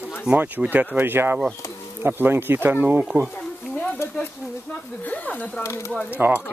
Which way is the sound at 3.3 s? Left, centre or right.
Left.